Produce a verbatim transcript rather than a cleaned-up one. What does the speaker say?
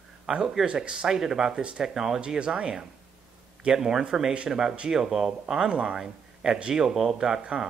I hope you're as excited about this technology as I am. Get more information about GeoBulb online at geobulb dot com.